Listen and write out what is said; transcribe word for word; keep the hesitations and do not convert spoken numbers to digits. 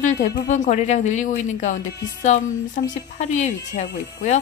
대부분 거래량 늘리고 있는 가운데 빗썸 삼십팔 위에 위치하고 있고요.